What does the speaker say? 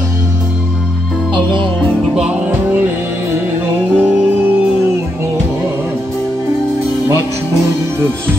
Along the byway, oh, more, much more than this.